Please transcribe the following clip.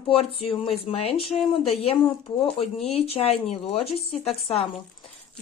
Порцію ми зменшуємо, даємо по одній чайній ложечці так само.